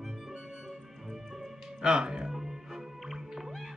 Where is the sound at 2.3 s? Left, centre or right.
Centre.